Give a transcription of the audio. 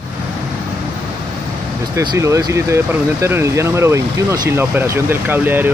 Este sí lo de City TV para el mundo entero en el día número 21 sin la operación del cable aéreo.